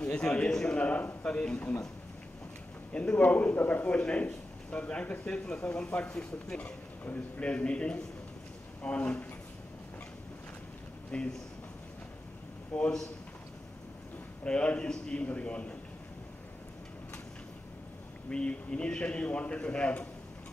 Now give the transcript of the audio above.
AC ఉన్నారా? Sir. ఉన్నారు. ఎందుకు బాబు ఇంత తక్కువ వచ్చినాయి? Sir, bank చేస్తున్నా సార్, 146 వచ్చినాయి. So this today's meeting on these four priority schemes of the government. We initially wanted to have